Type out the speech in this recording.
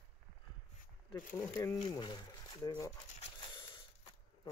で、この辺にもね、これが、